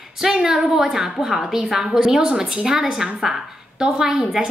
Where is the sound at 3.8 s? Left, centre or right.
Right.